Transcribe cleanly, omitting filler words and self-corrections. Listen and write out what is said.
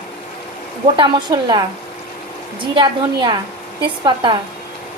গোটা মশলা, জিরা, ধনিয়া, তেজপাতা।